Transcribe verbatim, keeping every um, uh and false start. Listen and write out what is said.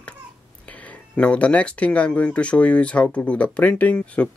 Now the next thing I'm going to show you is how to do the printing. So